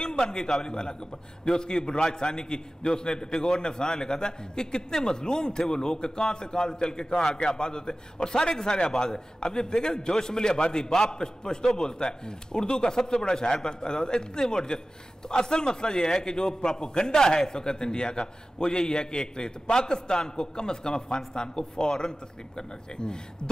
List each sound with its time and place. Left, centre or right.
0.3 s a man's voice: centre